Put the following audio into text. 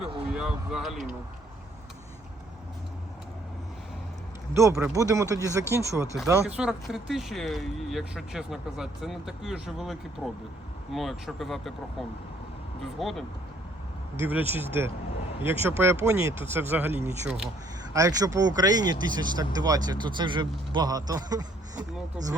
Я взагалі, ну. Добре, будемо тоді закінчувати, да? Тільки 43 тисячі, якщо чесно казати, це не такий вже великий пробіг. Ну, якщо казати про Honda. Ти згоден? Дивлячись де. Якщо по Японії, то це взагалі нічого. А якщо по Україні тисяч так 20, то це вже багато. Ну, тут.